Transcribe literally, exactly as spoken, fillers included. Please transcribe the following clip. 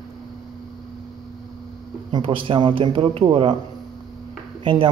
Impostiamo la temperatura e andiamo.